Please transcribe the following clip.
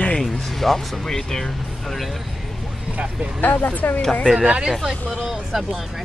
Dang, this is awesome. We ate there the other day. Cafe. Oh, that's where we were. Cafe. So that is like little Sablon right